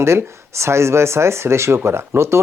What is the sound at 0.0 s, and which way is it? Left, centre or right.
Speech, right.